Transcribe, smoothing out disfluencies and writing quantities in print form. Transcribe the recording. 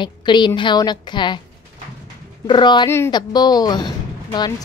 กรีนเฮาส์นะคะ ร้อนดับเบิล ร้อน